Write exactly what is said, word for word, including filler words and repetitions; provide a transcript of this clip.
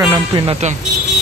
Nampinatan.